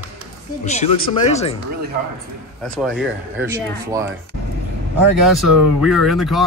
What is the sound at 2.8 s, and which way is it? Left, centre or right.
Speech, centre.